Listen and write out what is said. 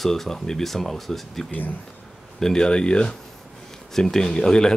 Ulcers, maybe some ulcers deep in. Then the other ear, same thing again. Okay, let